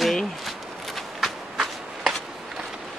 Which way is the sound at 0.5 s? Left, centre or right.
Centre.